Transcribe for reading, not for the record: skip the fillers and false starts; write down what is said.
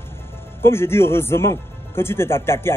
Comme je dis, heureusement que tu t'es attaqué à